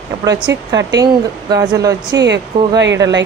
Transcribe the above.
ఇప్పుడు వచ్చి కటింగ్ గాజులు వచ్చి ఎక్కువగా ఈడ లైక్.